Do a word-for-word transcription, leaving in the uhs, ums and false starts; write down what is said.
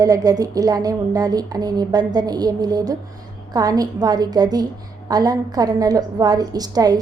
గది ఇలానే ఉండాలి అనే నిబంధన ఏమీ లేదు. కానీ వారి గది అలంకరణలో వారి ఇష్ట.